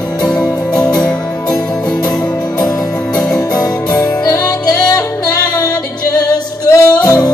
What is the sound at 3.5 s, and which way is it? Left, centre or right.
Music, left.